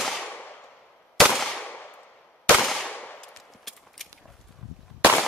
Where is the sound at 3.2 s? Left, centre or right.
Centre.